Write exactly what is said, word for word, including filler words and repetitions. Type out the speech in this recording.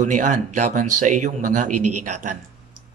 Sanggunian laban sa iyong mga iniingatan.